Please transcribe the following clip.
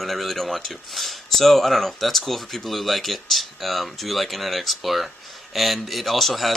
And I really don't want to. So, I don't know. That's cool for people who like it, do like Internet Explorer. And it also has